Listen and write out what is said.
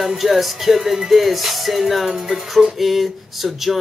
I'm just killing this and I'm recruiting, so join.